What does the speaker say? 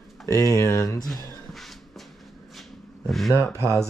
And I'm not positive.